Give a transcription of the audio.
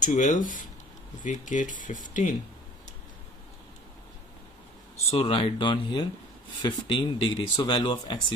12, we get 15. So write down here 15 degree. So value of x.